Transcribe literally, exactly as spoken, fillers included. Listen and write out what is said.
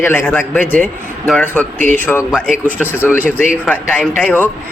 লেখা থাকবে যে নয়টা ছত্রিশ হোক বা একুশটা ছেচল্লিশ হোক, যেই টাইমটাই হোক।